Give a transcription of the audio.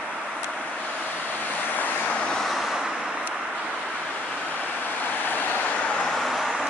(no speech)